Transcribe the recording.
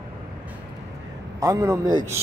I'm gonna make